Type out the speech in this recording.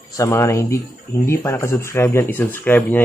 Sa mga na hindi pa nakasubscribe dyan, isubscribe niyo.